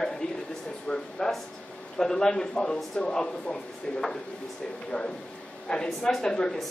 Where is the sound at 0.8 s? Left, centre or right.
Centre.